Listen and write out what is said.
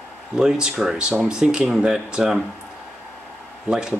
Lead screw. So I'm thinking that Lake